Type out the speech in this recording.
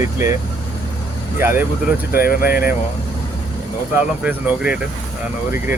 ఇట్లే. ఇక అదే బుద్ధులు వచ్చి driver అయ్యానేమో. No problem friends, no great, no regret.